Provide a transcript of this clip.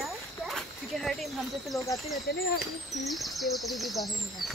क्योंकि हर टाइम हम जैसे लोग आते रहते हैं ना यहाँ पे, इसलिए वो कभी भी बाहर नहीं आते।